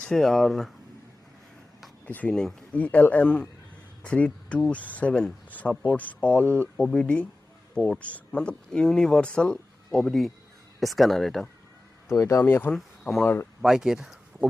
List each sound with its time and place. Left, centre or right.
0.0 s speech: centre
2.0 s speech: centre
12.1 s speech: left
12.5 s speech: left
12.7 s speech: centre
13.2 s speech: left
13.6 s speech: centre